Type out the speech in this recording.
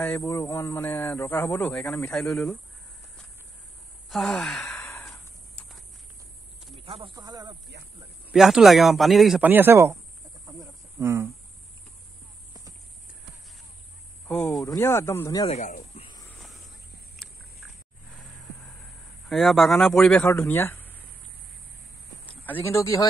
এইবোৰ অকণমান মানে দৰকাৰ হ'বতো, সেইকাৰণে মিঠাই লৈ ল'লোঁ। পিয়াহটো লাগে, অঁ, পানী লাগিছে, পানী আছে বাৰু। ধুনীয়া, একদম ধুনীয়া জেগা। আৰু এয়া বাগানৰ পৰিৱেশ আৰু ধুনীয়া। আজি কিন্তু কি হয়।